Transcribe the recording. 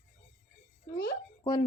कोण?